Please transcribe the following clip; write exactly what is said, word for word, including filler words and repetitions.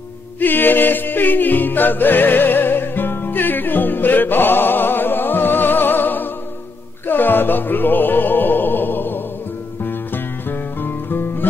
Tiene espinitas de quejumbre para cada flor.